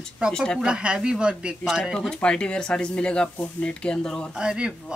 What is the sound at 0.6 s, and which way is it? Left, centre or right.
A woman's voice, right.